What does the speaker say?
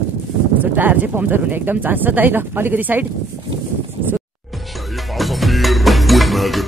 सो tyre चाहिँ puncture हुने एकदम चान्स छ दाइ। ल अलिकति साइड। شايف عصافير ودماغي.